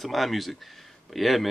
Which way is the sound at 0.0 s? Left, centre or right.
Centre.